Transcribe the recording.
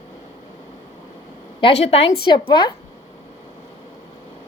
Yashu, thanks చెప్పవా?